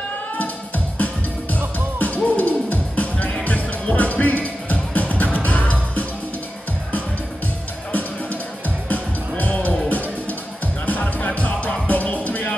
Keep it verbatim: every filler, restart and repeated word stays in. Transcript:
Woo! I ain't missing one beat. Whoa. I saw this guy top rock for a whole three hours.